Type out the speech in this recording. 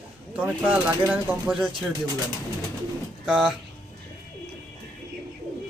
তো অনেক টাকা লাগে না, আমি কম পয়সায় ছেড়ে দিই ওগুলো আমি। তা।